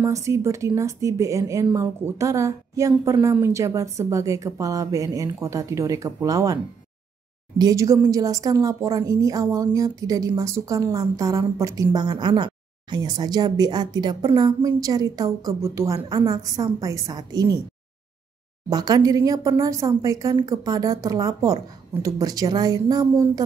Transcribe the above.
Masih berdinas di BNN Maluku Utara yang pernah menjabat sebagai Kepala BNN Kota Tidore Kepulauan. Dia juga menjelaskan laporan ini awalnya tidak dimasukkan lantaran pertimbangan anak. Hanya saja BA tidak pernah mencari tahu kebutuhan anak sampai saat ini. Bahkan dirinya pernah sampaikan kepada terlapor untuk bercerai, namun.